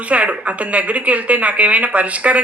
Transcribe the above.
చూశాడు. అతని దగ్గరికి వెళ్తే నాకేమైనా పరిష్కారం.